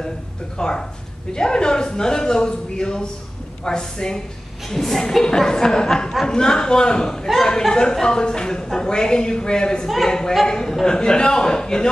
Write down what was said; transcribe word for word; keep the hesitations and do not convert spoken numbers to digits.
The cart. Did you ever notice none of those wheels are synced? Not one of them. It's like when you go to Publix and the, the wagon you grab is a bad wagon. You know it. You know.